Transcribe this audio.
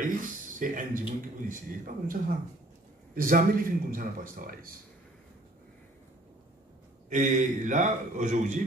Se enn dimoun ki pou deside. Pa koumsa sa. Zame li finn koumsa dan Parti Travayis. E la, azordi,